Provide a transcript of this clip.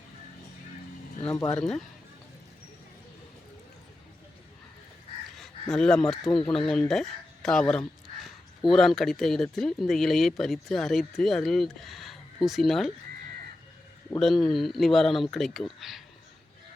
இதெல்லாம் பாருங்கள், நல்ல மருத்துவ குணம் கொண்ட தாவரம். பூரான் கடித்த இடத்தில் இந்த இலையை பறித்து அரைத்து அதில் பூசினால் உடன் நிவாரணம் கிடைக்கும்.